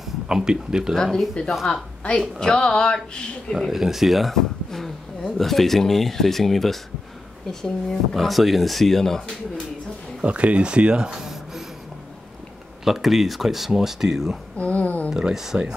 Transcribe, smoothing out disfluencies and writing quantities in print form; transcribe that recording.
Armpit, lift the dog up. Lift the dog up. Hey, George. You can see, facing me first. Facing you. So you can see now. Okay, you see, luckily it's quite small still. The right side.